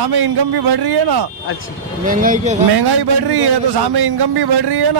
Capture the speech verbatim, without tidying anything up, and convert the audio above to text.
हमें इनकम भी बढ़ रही है ना। अच्छा, महंगाई के महंगाई बढ़ रही है तो सामने इनकम भी बढ़ रही है ना।